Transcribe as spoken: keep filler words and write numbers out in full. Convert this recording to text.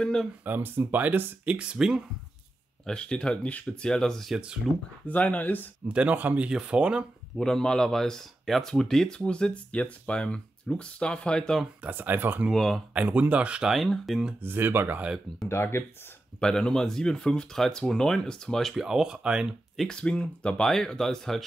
Finde. Ähm, es sind beides X-Wing. Es steht halt nicht speziell, dass es jetzt Luke seiner ist. Und dennoch haben wir hier vorne, wo dann normalerweise R zwei D zwei sitzt, jetzt beim Luke Starfighter. Das ist einfach nur ein runder Stein in Silber gehalten. Und da gibt's bei der Nummer sieben fünf drei zwei neun ist zum Beispiel auch ein X-Wing dabei. Da ist halt